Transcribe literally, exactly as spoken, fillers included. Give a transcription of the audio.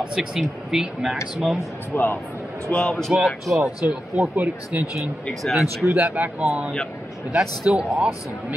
sixteen feet maximum. twelve. twelve is max. twelve, twelve. So a four foot extension. Exactly. Then screw that back on. Yep. But that's still awesome. I mean,